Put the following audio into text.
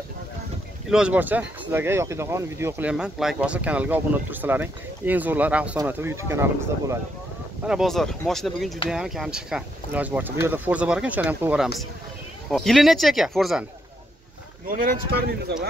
Iloji boricha sizlarga yoqadigan video qilyapman. Like bosib, kanalga obuna bo'lib tursalaring, eng zo'rlar Afsona TV YouTube kanalimizda bo'ladi. Mana bozor, mashina bugun juda ham kam chiqqan. Iloji boricha. Bu yerda Forza bor ekan, o'shani ham qo'yib yuboramiz. Xo'p. Yili necha aka Forzani? Nomerini chiqarmaymiz.